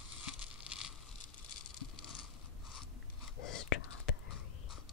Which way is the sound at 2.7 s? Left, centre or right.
Left.